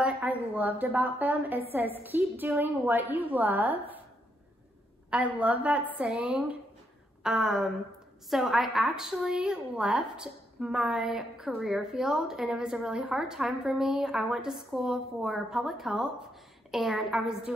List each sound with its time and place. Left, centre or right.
0.0 s a woman's voice: centre
5.1 s a woman's voice: centre